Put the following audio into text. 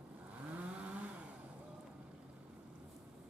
(no speech)